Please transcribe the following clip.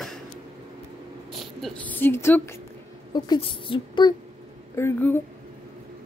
See, look, super.